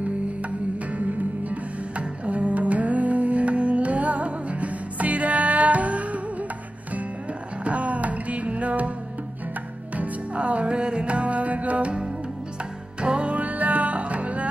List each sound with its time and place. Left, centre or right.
0.9 s music: right
7.6 s music: right
9.9 s music: right
13.0 s music: centre
13.3 s music: right